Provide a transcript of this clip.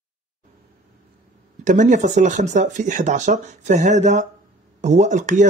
8.5 في 11، فهذا هو القياس.